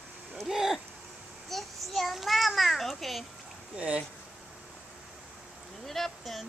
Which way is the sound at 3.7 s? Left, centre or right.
Right.